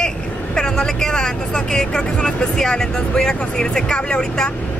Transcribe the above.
Pero no le queda, entonces aquí creo que es uno especial. Entonces voy a ir a conseguir ese cable ahorita.